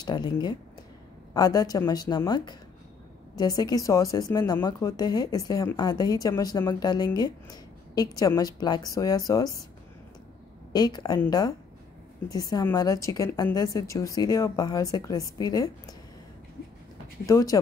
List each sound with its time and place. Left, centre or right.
0.0 s speech: centre
10.7 s speech: centre
17.3 s speech: centre